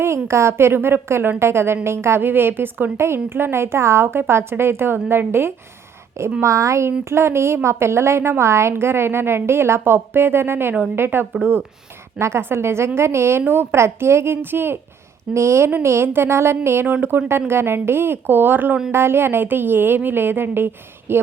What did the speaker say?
ఇంకా పెరుమిరపకాయలు ఉంటాయి కదండి, ఇంకా అవి వేపేసుకుంటే ఇంట్లోనైతే ఆవకాయ పచ్చడి అయితే ఉందండి. మా ఇంట్లోని మా పిల్లలైనా మా ఆయన గారైనానండి, ఇలా పప్పు ఏదైనా నేను వండేటప్పుడు నాకు అసలు నిజంగా నేను ప్రత్యేకించి నేను తినాలని నేను వండుకుంటాను కానండి, కూరలు వండాలి అని అయితే ఏమీ లేదండి.